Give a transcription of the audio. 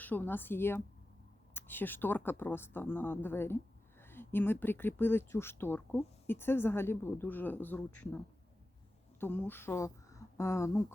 Що у нас є ще шторка просто на двері. І ми прикріпили цю шторку, і це взагалі було дуже зручно, тому що ну,